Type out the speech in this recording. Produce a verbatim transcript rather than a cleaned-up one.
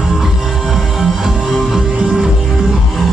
(no speech)